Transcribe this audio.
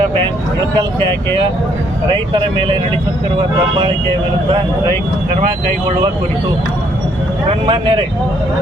Bank Ilkal ಶಾಖೆಯ ರೈತರ ಮೇಲೆ ನಡೆಸುತ್ತಿರುವ ದಬ್ಬಾಳಿಕೆಯ ವಿರುದ್ಧ ಕ್ರಮ ಕೈಗೊಳ್ಳುವ ಕುರಿತು. ಸನ್ಮಾನ್ಯರೇ.